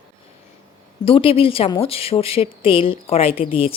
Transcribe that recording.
2 table চামচ সর্ষের তেল কড়াইতে দিয়েছি।